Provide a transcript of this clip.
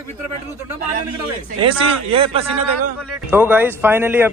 AC ये पसीना देखो। तो गाइस फाइनली अब।